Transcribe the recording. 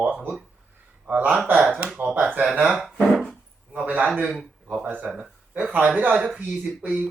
สมมติ1.8 ล้านฉันขอ800,000นะ มึงเอาไปล้านหนึ่งขอ800,000นะแล้วขายไม่ได้สักที10 ปี.